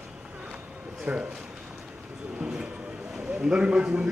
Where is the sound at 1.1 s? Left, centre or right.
Right.